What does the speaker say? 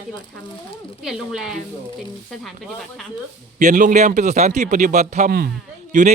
ปฏิบัติธรรมค่ะหนูเปลี่ยนโรงแรมเป็นสถานปฏิบัติธรรม เปลี่ยนโรงแรมเป็นสถานที่ปฏิบัติธรรมอยู่ใน